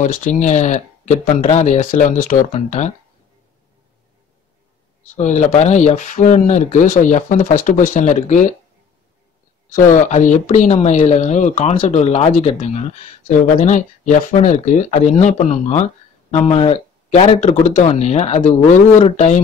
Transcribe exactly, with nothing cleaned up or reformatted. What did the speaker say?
ஒரு ஸ்ட்ரிங்கை கெட் பண்ணுறேன், அதை எஸ்ஸில் வந்து ஸ்டோர் பண்ணிட்டேன். ஸோ இதில் பாருங்கள் எஃப்னு இருக்குது. ஸோ எஃப் வந்து ஃபஸ்ட்டு பொசிஷனில் இருக்குது. ஸோ அது எப்படி நம்ம இதில் வந்து ஒரு கான்செப்ட் ஒரு லாஜிக் எடுத்துங்க. ஸோ இப்போ பார்த்தீங்கன்னா எஃப்னு இருக்குது. அது என்ன பண்ணணும்னா நம்ம கேரக்டர் கொடுத்த உடனே அது ஒரு ஒரு டைம்.